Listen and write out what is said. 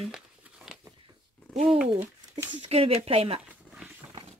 Ooh, this is going to be a playmat.